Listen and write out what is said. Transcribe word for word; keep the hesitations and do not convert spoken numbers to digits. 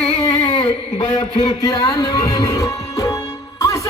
बया फिरती अनवाणी.